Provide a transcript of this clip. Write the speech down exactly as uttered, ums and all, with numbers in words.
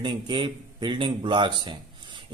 के building blocks हैं।